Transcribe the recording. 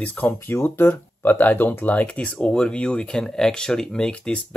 This computer, but I don't like this overview. We can actually make this